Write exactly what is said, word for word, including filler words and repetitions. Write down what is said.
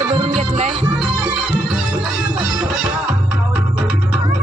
भरून घेतलाय.